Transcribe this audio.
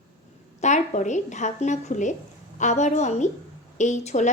তারপরে ঢাকনা খুলে আবারও আমি এই ছোলা।